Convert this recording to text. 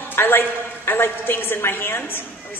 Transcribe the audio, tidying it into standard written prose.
I like things in my hands.